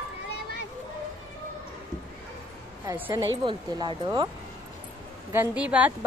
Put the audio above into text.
ऐसे नहीं बोलते लाडो, गंदी बात।